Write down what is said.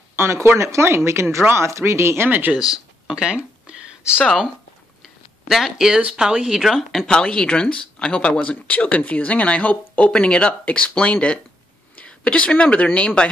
On a coordinate plane, we can draw 3D images, okay? So that is polyhedra and polyhedrons. I hope I wasn't too confusing, and I hope opening it up explained it. But just remember, they're named by